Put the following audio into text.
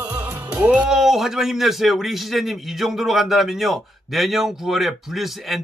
오, 하지만 힘내세요. 우리 희재님 이 정도로 간다면요, 내년 9월에 블리스.